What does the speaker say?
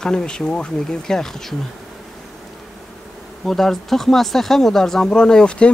Намешем, ош мегӯем ки ай худшуна. Модар тухм аста, хай модар занбура наёфтем.